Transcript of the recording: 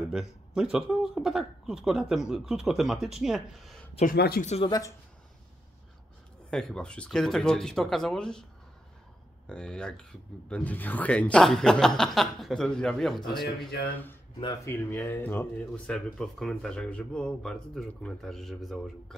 Ryby. No i co, to chyba tak krótko, krótko tematycznie. Coś, Marcin, chcesz dodać? Nie, chyba wszystko Kiedy tego powiedzieliśmy. TikToka założysz? Jak będę miał chęci. To ja wiem, to Ale ja widziałem na filmie u Seby w komentarzach, że było bardzo dużo komentarzy, żeby założył kanał.